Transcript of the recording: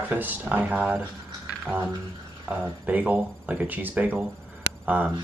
Breakfast, I had a bagel, like a cheese bagel.